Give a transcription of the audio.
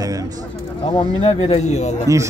Vermiş. Tamam, minə verəcəyik Allah. İnşallah.